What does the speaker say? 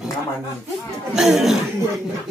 Ama nini?